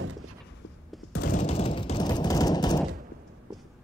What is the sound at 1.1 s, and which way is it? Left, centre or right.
Gunshot, left.